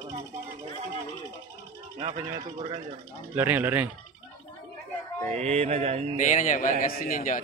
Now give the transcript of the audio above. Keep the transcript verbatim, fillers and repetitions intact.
Ngapa nyuma tukur kan? Loreng, loreng. Tena jangan. Tena aja, kasih ninja.